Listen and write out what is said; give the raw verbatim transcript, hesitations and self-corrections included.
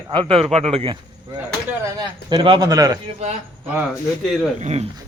அவர்கிட்ட ஒரு பாட்டு எடுங்க. சரி, பாப்போம் தலைவரே. ஆ, நூற்றி இருபது.